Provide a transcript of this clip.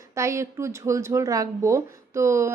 তাই একটু ঝোল ঝোল রাখবো। তো।